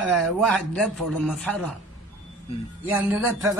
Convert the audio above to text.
واحد لفه ولا مسحرة يعني لفه.